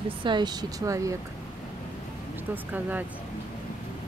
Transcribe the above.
Потрясающий человек. Что сказать?